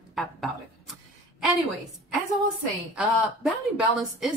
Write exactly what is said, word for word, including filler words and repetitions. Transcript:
about it. Anyways, as I was saying, uh, Belly Balance is